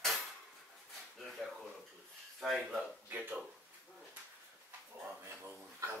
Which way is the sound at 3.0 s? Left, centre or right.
Right.